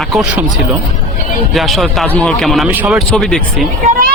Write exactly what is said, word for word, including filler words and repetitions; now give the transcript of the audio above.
আকর্ষণ ছিল যে আসলে তাজমহল কেমন। আমি সবার ছবি দেখছি।